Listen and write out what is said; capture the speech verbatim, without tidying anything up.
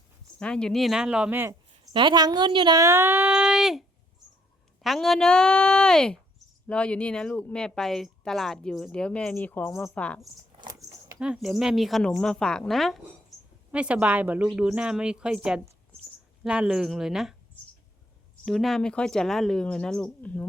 นะอยู่นี่นะรอแม่ ไหนทางเงินอยู่ไหน ทางเงินเอ้ย รออยู่นี่นะลูกแม่ไปตลาดอยู่ เดี๋ยวแม่มีของมาฝาก นะเดี๋ยวแม่มีขนมมาฝากนะ ไม่สบายบ่ลูกดูหน้าไม่ค่อยจะ ล่าเริงเลยนะ ดูหน้าไม่ค่อยจะล่าเริงเลยนะลูกหนู